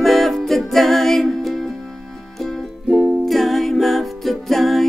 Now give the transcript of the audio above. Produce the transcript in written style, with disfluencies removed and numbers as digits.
After time, time after time.